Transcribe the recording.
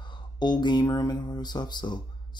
Old game room and all that stuff. So.